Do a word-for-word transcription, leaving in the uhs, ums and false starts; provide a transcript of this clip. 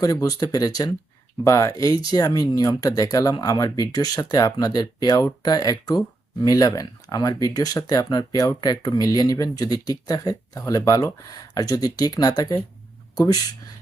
করি বুঝতে পেরেছেন। বা এই যে আমি নিয়মটা দেখালাম, আমার ভিডিওর সাথে আপনাদের পে আউটটা একটু মিলাবেন, আমার ভিডিওর সাথে আপনার পে আউটটা একটু মিলিয়ে নেবেন। যদি ঠিক থাকে তাহলে ভালো, আর যদি ঠিক না থাকে খুবই।